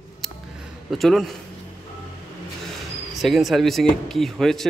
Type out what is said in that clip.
তো চলুন সেকেন্ড সার্ভিসিংয়ে কি হয়েছে।